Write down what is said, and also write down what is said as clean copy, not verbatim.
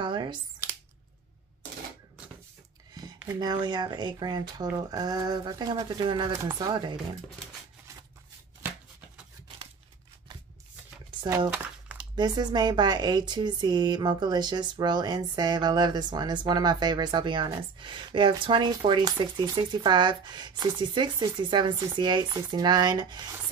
And now we have a grand total of, I think I'm about to do another consolidating. So this is made by A2Z Mochalicious Roll and Save. I love this one. It's one of my favorites, I'll be honest. We have 20, 40, 60, 65, 66, 67, 68, 69,